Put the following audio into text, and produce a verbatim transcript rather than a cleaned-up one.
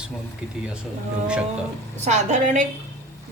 Maximum किती असं देऊ शकता? साधारण एक.